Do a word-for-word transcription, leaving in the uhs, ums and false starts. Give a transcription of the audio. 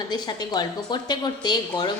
আপনাদের সাথে গল্প করতে করতে গরম।